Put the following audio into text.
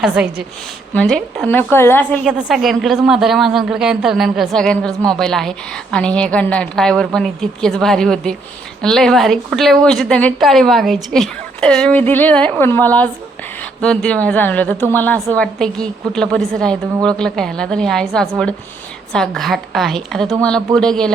हसायचे. म्हणजे त्यांना कळलं असेल की आता सगळ्यांकडेच, म्हाताऱ्या माणसांकडे काय आणि तरण्यांकडे, सगळ्यांकडेच मोबाईल आहे. आणि हे ड्रायव्हर पण तितकेच भारी होते, लय भारी. कुठल्याही गोष्टी त्यांनी टाळी मागायची. तशी मी दिली नाही, पण मला असं 2-3 वेळा जाणवलं. तर तुम्हाला असं वाटतं की कुठला परिसर आहे, तुम्ही ओळखलं का ह्याला? तर हे आहे सासवडचा घाट आहे. आता तुम्हाला पुढे गेल्या.